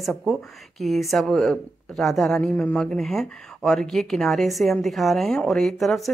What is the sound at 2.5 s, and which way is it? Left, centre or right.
Speech, centre.